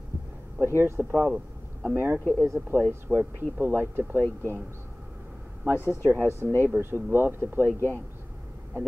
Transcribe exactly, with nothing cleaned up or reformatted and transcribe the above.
But here's the problem. America is a place where people like to play games. My sister has some neighbors who love to play games. And